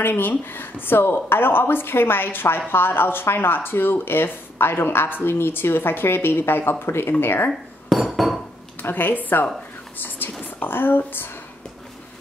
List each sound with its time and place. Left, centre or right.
0.0 s speech: left
7.9 s cutlery: centre
8.8 s speech: left